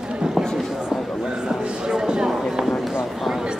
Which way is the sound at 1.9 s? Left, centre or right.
Centre.